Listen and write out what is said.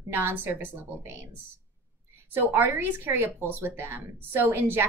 Non-surface level veins. So arteries carry a pulse with them. So